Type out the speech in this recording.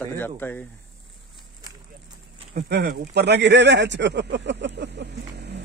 जाता है। ऊपर ना गिरे मैच।